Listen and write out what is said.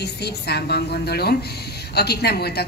Szép számban gondolom, akik nem voltak.